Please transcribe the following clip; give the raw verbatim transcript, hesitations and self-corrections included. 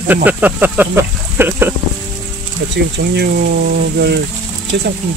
엄마, 엄마. 지금 종류별 최상품.